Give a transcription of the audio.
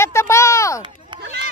Get the ball.